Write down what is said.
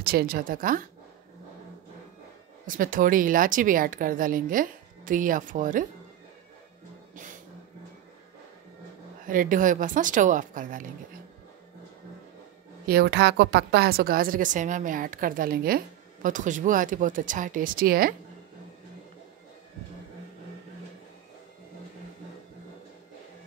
Change होता का उसमें थोड़ी इलायची भी ऐड कर डालेंगे, 3 या 4। रेडी होए बस स्टोव ऑफ कर डालेंगे। ये उठा को पकता है सो गाजर के सेमिया में ऐड कर डालेंगे। बहुत खुशबू आती, बहुत अच्छा है, टेस्टी है।